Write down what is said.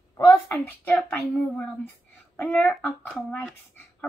Rose and Peter by Movers. Winner of collects.